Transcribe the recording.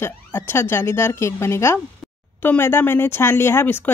अच्छा जालीदार केक बनेगा। तो मैदा मैंने छान लिया है, अब इसको।